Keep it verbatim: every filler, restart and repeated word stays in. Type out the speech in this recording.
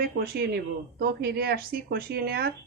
কষিয়ে নেব। তো ফিরে আসছি কষিয়ে নেওয়ার।